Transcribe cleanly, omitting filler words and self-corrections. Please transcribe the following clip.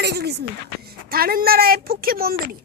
말해주겠습니다. 다른 나라의 포켓몬들이.